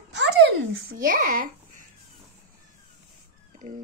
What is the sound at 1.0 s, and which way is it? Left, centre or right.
Speech, right.